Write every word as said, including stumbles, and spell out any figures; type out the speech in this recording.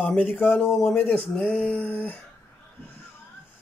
アメリカの豆ですね。